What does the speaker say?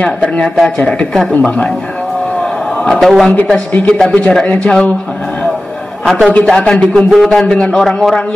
ternyata jarak dekat umpamanya. Atau uang kita sedikit tapi jaraknya jauh. Atau kita akan dikumpulkan dengan orang-orang.